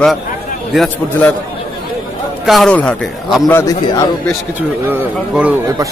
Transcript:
দিনাজপুর জেলার কাহারোল হাটে আমরা দেখি আরো বেশ কিছু গরু এ পাশে।